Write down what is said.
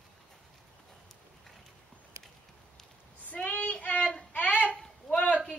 CMF working.